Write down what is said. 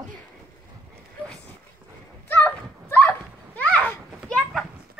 Stop! Stop! Ah!